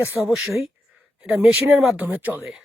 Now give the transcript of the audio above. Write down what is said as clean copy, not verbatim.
অবশ্যই এটা মেশিনের মাধ্যমে চলে।